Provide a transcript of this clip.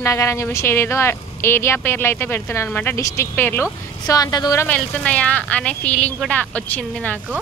నగర్ అని చెప్పేసి ఏదేదో ఏరియా పేర్లు అయితే పెడుతున్నాను అనమాట, డిస్టిక్ పేర్లు. సో అంత దూరం వెళ్తున్నాయా అనే ఫీలింగ్ కూడా వచ్చింది నాకు.